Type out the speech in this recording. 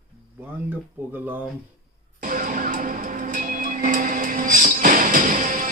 வாங்க போகலாம்.